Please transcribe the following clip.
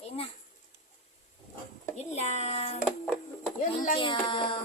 Okay na. Yun lang. Thank Yun lang. you.